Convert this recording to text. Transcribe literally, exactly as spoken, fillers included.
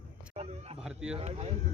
भारतीय.